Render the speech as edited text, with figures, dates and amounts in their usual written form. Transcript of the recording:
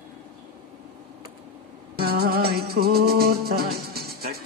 கோர்த்தாய்.